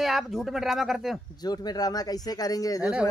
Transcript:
आप झूठ में ड्रामा करते हो। झूठ में ड्रामा कैसे करेंगे?